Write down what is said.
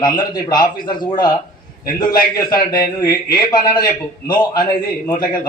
అందరూ ఇప్పుడు ఆఫీసర్స్ కూడా ఎందుకు లైక్ చేస్తారంటే, నువ్వు ఏ పని అయినా చెప్పు, నో అనేది నోట్లోకి.